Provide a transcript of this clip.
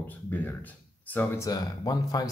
Billiard. So it's a 150.